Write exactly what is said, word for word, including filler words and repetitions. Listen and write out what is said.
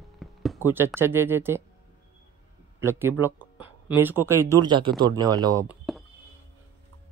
कुछ अच्छा दे देते लकी ब्लॉक। मैं इसको कहीं दूर जाके तोड़ने वाला हूँ अब।